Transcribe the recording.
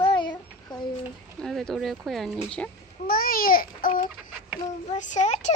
Evet, oraya koy anneciğim.